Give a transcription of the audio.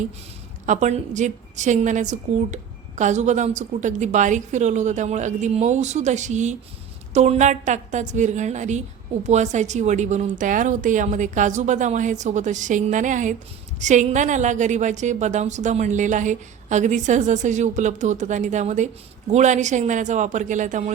आपण जे शेंगदाण्याचं कूट, काजू बदामचं कूट अगदी बारीक फिरवलं होतं, त्यामुळे अगदी मऊसूद अशी ही तोंडात टाकताच विरघळणारी उपवासाची वडी बनवून तयार होते. यामध्ये काजू बदाम आहेत, सोबतच शेंगदाणे आहेत. शेंगदाण्याला गरिबाचे बदामसुद्धा म्हणलेलं आहे. अगदी सहजासहजी उपलब्ध होतात आणि त्यामध्ये गूळ आणि शेंगदाण्याचा वापर केला, त्यामुळे.